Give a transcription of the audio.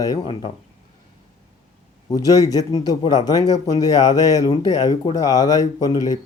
అంటాం. ఉద్యోగి జీతంతో పాటు అదనంగా పొందే ఆదాయాలు ఉంటే అవి కూడా ఆదాయ పన్ను.